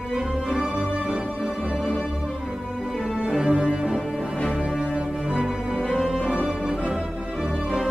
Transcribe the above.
(no speech)